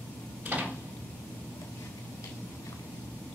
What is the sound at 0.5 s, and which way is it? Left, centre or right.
Door, right.